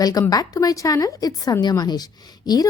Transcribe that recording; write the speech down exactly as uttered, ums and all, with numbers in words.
Welcome back to my channel, it's Sandhya Mahesh. ఈ.